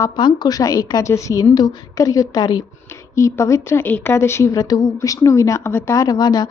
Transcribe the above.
ಪಾಪಾಂಕುಶ ಏಕಾದಶಿ ಎಂದು ಕರೆಯುತ್ತಾರೆ. ಈ ಪವಿತ್ರ ಏಕಾದಶಿ ವ್ರತವು ವಿಷ್ಣುವಿನ ಅವತಾರವಾದ.